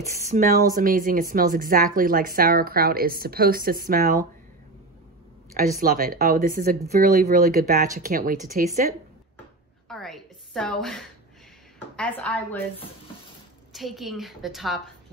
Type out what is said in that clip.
It smells amazing. It smells exactly like sauerkraut is supposed to smell. I just love it. Oh, this is a really, really good batch. I can't wait to taste it. All right, so as I was taking the top